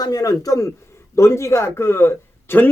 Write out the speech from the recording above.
하면은 좀 논지가 그.